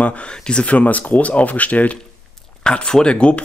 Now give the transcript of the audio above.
Diese Firma ist groß aufgestellt, hat vor der GoPro